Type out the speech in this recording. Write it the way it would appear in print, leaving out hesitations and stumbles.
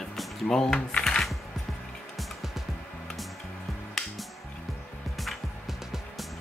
やっていきます。